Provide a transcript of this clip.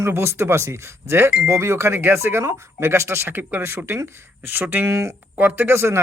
আমরা বুঝতে পারছি যে ববি ওখানে গেছে কেন, মেগাস্টার শাকিব খানের শুটিং করতে গেছে না।